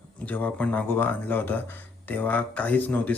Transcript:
जेव्हा आपण नागोबा आणला होता तेव्हा काहीच नव्हती.